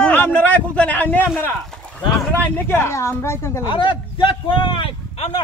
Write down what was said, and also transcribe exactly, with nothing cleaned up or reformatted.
আপনারা খুলছেন আইনে আপনারা আপনারা আইনে কি? আমরা আইতাম। আরে দেখ কই আমরা।